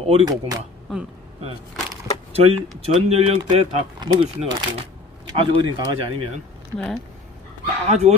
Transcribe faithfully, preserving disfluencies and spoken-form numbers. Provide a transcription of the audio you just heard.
오리고구마. 응. 네. 전, 전 연령대 다 먹을 수 있는 것 같아요. 아주 어린 강아지 아니면. 네. 아주.